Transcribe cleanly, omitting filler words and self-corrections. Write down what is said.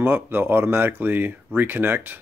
Up, they'll automatically reconnect.